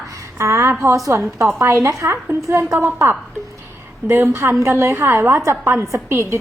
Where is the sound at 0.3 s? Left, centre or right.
Right.